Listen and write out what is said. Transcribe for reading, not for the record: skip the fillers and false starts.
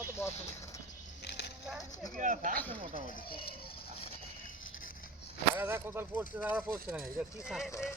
কোথাও পড়ছে, তারা পড়ছে না, এটা কি?